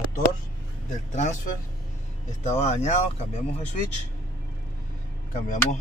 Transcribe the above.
Motor del transfer estaba dañado, cambiamos el switch, cambiamos.